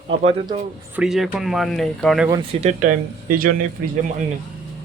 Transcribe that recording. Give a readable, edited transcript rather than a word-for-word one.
আপাতত ফ্রিজে এখন মাল নেই, কারণ এখন শীতের টাইম, এই জন্যই ফ্রিজে মাল নেই।